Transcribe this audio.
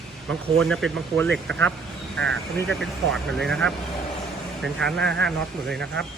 บังโคลนจะเป็นบังโคลนเหล็กนะครับ ตรงนี้จะเป็นฟอร์ดหมดเลยนะครับ เป็นคานหน้า 5 น็อตหมดเลยนะครับ